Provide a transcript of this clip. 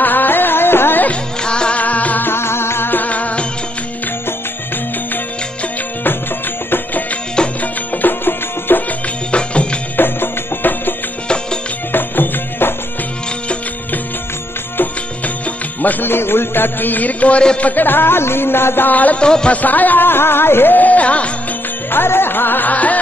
मछली उल्टा तीर को रे पकड़ा लीना जाल तो फसाया है। अरे हाँ।